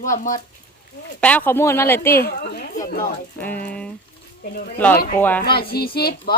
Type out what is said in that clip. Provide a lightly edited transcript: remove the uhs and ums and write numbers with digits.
รวมหมด ไปเอาข้อมูลมาเลยติ เรียบร้อย เออ 100 กว่า 140บ่